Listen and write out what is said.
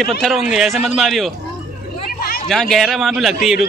पत्थर होंगे, ऐसे मत मारियो, जहाँ गहरा वहाँ पे लगती है।